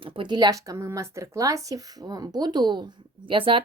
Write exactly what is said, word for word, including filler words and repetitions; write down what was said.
Поділяшками майстер-класів. Буду в'язати.